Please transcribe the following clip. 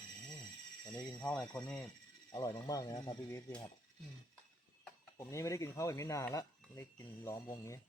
ตอนนี้กินข้าวหลายคนนี่อร่อยมากๆเลยนะครับพี่วิทย์ครับ ผมนี่ไม่ได้กินข้าวแบบนี้นานละไม่ได้กินล้อมวงนี้